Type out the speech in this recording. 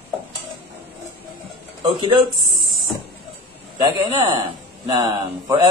Okie dokes! Tagay na ng Forever.